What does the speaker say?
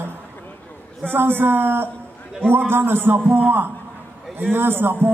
Ɛsiane sɛ wowɔ Ghana suapɔn a ɛyɛ suapɔn.